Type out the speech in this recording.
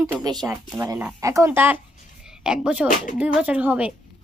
কিন্তু বেশি হাঁটতে পারে না। এখন তার 1 বছর 2 বছর হবে।